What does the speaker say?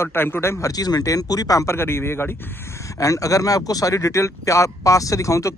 और time to time her cheese maintain, पूरी pamper करी हुई है गाड़ी। एंड अगर मैं आपको सारी डिटेल पास से दिखाऊं तो।